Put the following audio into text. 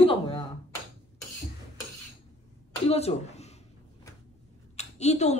U가 뭐야? 이거죠. 이동.